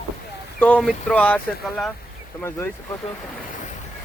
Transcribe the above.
તો મિત્રો, આ છે કલા, તમે જોઈ શકો છો.